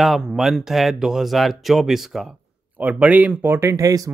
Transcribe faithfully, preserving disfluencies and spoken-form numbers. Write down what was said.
Month है दो हज़ार चौबीस का और बड़े इंपॉर्टेंट है इस।